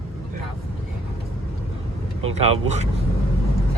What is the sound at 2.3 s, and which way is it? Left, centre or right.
Speech, centre.